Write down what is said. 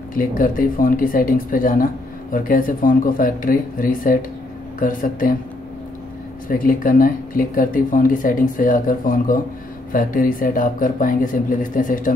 Click करते ही phone की settings पे जाना और कैसे फ़ोन को फैक्ट्री रीसेट कर सकते हैं इस पर क्लिक करना है। क्लिक करते ही फ़ोन की सेटिंग्स पे जाकर फ़ोन को फैक्ट्री रीसेट आप कर पाएंगे। सिंपली देखते हैं सिस्टम।